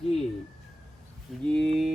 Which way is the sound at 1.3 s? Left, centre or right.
Centre.